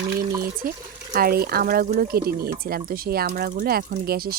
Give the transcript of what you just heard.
নামিয়ে নিয়েছি। আর এই আমড়াগুলো কেটে নিয়েছিলাম, তো সেই আমড়াগুলো এখন গ্যাসে।